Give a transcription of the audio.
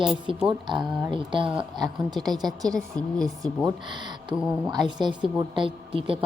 আইসি board, আর এটা এখন যেটাই যাচ্ছে এটা সিবিএসসি বোর্ড। তো আইসিআইসি বোর্ডটাই দিতে।